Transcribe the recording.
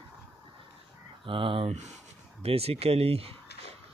Basically.